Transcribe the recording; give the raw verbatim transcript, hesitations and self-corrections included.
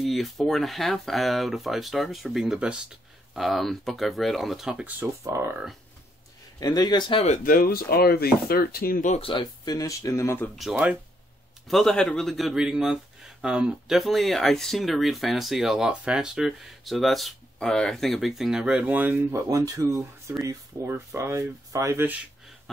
Four and a half out of five stars for being the best um, book I've read on the topic so far. And there you guys have it. Those are the thirteen books I finished in the month of July. Felt I had a really good reading month. Um, definitely, I seem to read fantasy a lot faster, so that's, uh, I think, a big thing. I read one, what, one, two, three, four, five, five-ish.